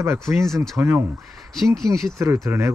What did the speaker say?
9인승 전용 sinking 시트를 드러내고.